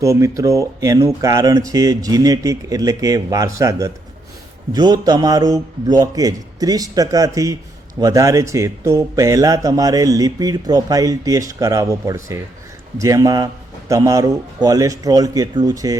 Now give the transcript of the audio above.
તો મિત્રો, એનું કારણ છે જીનેટિક, એટલે કે વારસાગત. જો તમારું બ્લોકેજ 30%થી વધારે છે તો પહેલાં તમારે lipid profile test કરાવવો પડશે, જેમાં તમારું કોલેસ્ટ્રોલ કેટલું છે.